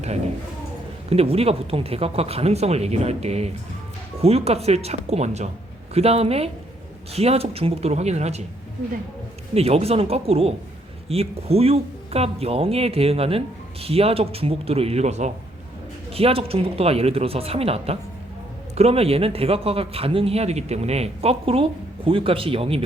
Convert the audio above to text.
같아야 돼. 근데 우리가 보통 대각화 가능성을 얘기를 할 때 고유값을 찾고 먼저 그 다음에 기하적 중복도를 확인을 하지. 네. 근데 여기서는 거꾸로 이 고유값 0에 대응하는 기하적 중복도를 읽어서 기하적 중복도가 예를 들어서 3이 나왔다? 그러면 얘는 대각화가 가능해야 되기 때문에 거꾸로 고유값이 0이